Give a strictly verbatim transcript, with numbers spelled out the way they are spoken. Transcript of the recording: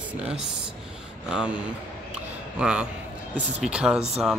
Um, well, this is because, um,